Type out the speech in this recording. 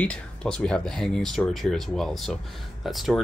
Plus we have the hanging storage here as well. So that storage.